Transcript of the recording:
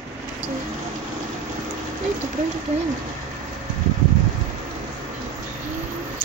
Eita, pra onde eu tô indo?